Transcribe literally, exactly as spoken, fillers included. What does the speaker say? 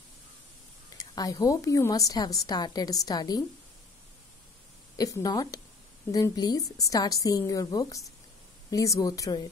I hope you must have started studying. If not, then please start seeing your books. Please go through it.